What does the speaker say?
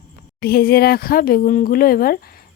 ভেজে রাখা বেগুনগুলো এবার।